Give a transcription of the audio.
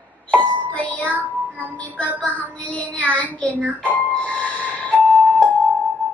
भैया, mummy papa हमें लेने आएंगे ना?